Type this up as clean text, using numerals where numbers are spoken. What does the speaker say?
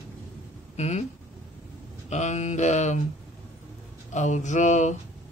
And I will draw.